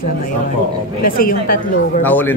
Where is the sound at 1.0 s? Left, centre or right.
Left.